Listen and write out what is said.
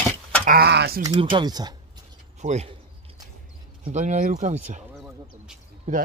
Já jsem z rukavice. Fuj. Jsem tady měl i rukavice. Kde?